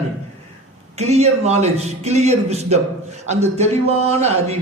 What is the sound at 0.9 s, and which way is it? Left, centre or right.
A man's voice, right.